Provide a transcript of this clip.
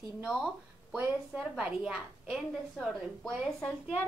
Si no, puede ser variado, en desorden, puede saltear.